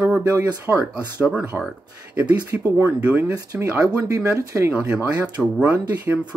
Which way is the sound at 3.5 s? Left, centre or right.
Right.